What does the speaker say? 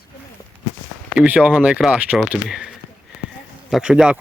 І всього найкращого тобі. Так що дякую.